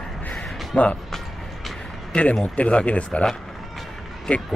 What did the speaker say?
まあ、手で持ってるだけですから、結構。